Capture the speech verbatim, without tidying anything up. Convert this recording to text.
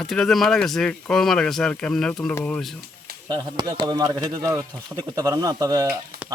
হাতিটা যে মারা গেছে, কবে মারা গেছে আর কেমনে তোমরা খবর হয়েছো? স্যার, হাতিটা কবে মারা গেছে এটা তো সঠিক করতে পারলাম না, তবে।